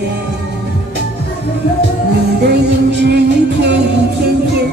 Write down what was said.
你的影子一天一天天。